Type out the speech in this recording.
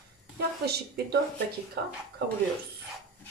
Yaklaşık bir 4 dakika kavuruyoruz.